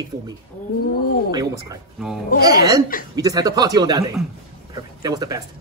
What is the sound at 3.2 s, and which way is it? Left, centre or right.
Speech, centre.